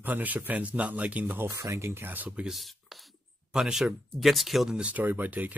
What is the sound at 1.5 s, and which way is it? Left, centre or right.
Speech, right.